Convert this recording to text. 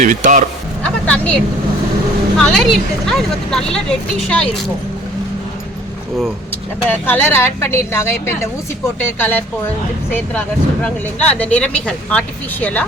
தெரிவித்தார். நம்ம தண்ணி எடுத்துக்கோம். கலர் இருந்ததுன்னா இது வந்து நல்ல ரெட்டிஷாக இருக்கும். நம்ம கலர் ஆட் பண்ணியிருந்தாங்க. இப்போ இந்த ஊசி போட்டு கலர் சேர்த்துறாங்கன்னு சொல்கிறாங்க இல்லைங்களா, அந்த நிறமிகள் ஆர்டிஃபிஷியலாக.